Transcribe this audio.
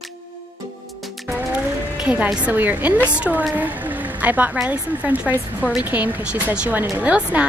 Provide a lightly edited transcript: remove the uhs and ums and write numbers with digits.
Okay guys, so we are in the store. I bought Rylee some french fries before we came because she said she wanted a little snack.